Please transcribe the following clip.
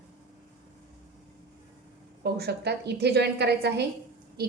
पाहू शकतात, इथे जॉईंट करायचं आहे.